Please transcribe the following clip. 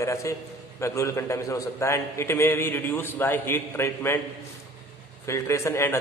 से microbial contamination हो सकता है। And it may be reduce by heat treatment, filtration and।